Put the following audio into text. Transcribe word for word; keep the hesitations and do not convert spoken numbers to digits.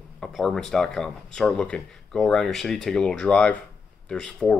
Apartments dot com. Start looking. Go around your city, take a little drive. There's four.